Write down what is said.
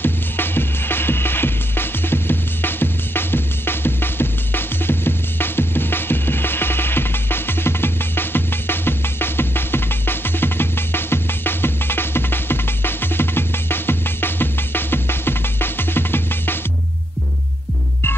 (no speech)